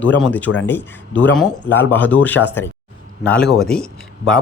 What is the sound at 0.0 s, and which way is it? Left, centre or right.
Speech, centre.